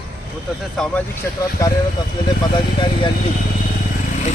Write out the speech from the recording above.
व तसेच सामाजिक क्षेत्रात कार्यरत असलेले पदाधिकारी यांनी.